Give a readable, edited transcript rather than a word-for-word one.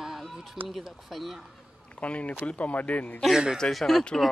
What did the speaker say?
Vitu mingi za kufanyia. Kwani ni kulipa madeni? Hiyo ndio itaisha na 2.